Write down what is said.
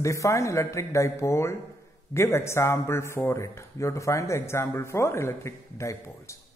Define electric dipole, give example for it. You have to find the example for electric dipoles.